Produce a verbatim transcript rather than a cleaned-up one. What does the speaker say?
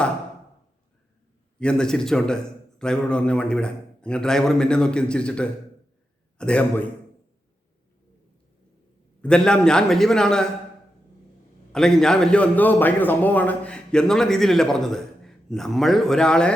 എന്ന് ചിരിച്ചുകൊണ്ട് ഡ്രൈവറോട് പറഞ്ഞു വണ്ടി വിടാൻ. അങ്ങനെ ഡ്രൈവറും എന്നെ നോക്കി ചിരിച്ചിട്ട് അദ്ദേഹം പോയി. ഇതെല്ലാം ഞാൻ വലിയവനാണ്, അല്ലെങ്കിൽ ഞാൻ വലിയ എന്തോ ഭയങ്കര സംഭവമാണ് എന്നുള്ള രീതിയിലല്ല പറഞ്ഞത്. നമ്മൾ ഒരാളെ.